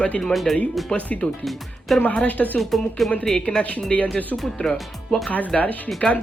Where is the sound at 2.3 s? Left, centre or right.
Left.